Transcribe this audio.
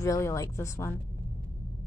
Really like this one.